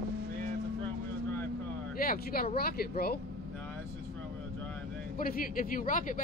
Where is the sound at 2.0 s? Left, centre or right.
Left.